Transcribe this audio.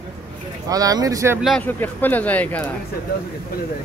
او د امیر صاحب لاسو کې خپله ذایقه ده.